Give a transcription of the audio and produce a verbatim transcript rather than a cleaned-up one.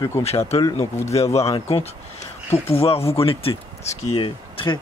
Peu comme chez Apple, donc vous devez avoir un compte pour pouvoir vous connecter, ce qui est très.